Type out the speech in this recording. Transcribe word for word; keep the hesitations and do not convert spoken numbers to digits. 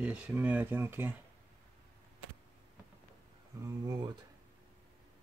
Есть вмятинки. Вот.